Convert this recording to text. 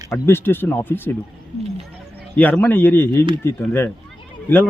Administration office ಇದು. ಈ ಅರಮನೆ ಏರಿಯಾ ಹೇಗಿರ್ತಿತ್ತು ಅಂದರೆ, ಇಲ್ಲೆಲ್ಲ.